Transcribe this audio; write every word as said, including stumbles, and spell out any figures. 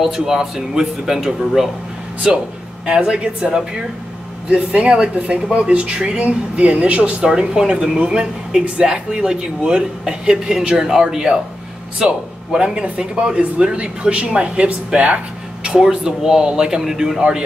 All too often with the bent over row. So as I get set up here, the thing I like to think about is treating the initial starting point of the movement exactly like you would a hip hinge or an R D L. So what I'm gonna think about is literally pushing my hips back towards the wall like I'm gonna do an R D L.